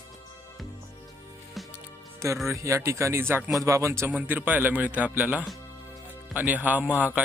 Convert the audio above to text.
तर या ठिकाणी जाखमत बाबांचं मंदिर पाहायला मिळतं आपल्याला आणि हा महाकाय.